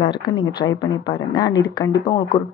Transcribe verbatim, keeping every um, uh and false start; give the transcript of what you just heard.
இருக்குது. நீங்கள் ட்ரை பண்ணி பாருங்கள். அண்ட் இது கண்டிப்பாக உங்களுக்கு ஒரு